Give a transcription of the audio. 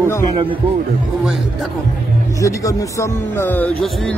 Tiens le micro. Ouais, d'accord. Je dis que nous sommes, je suis.